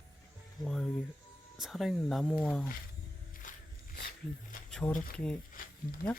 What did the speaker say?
와, 여기 살아있는 나무와 집이 저렇게 있냐?